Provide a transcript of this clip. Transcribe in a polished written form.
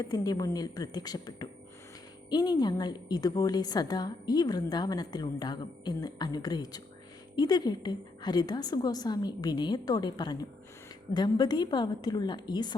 ത്തിന്റെ മുന്നിൽ പ്രത്യക്ഷപ്പെട്ടു. ഇനി ഞങ്ങൾ ഇതുപോലെ സദാ ഈ വൃന്ദാവനത്തിലുണ്ടാകും എന്ന് അനുഗ്രഹിച്ചു. ഇത് കേട്ട് ഹരിദാസ് ഗോസ്വാമി വിനയത്തോടെ പറഞ്ഞു, ദമ്പതീഭാവത്തിലുള്ള ഈ